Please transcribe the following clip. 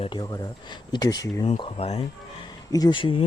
တယောက်ကတော့ အီတိုရှီယွန်းခေါ်ပါတယ်။ အီတိုရှီယွ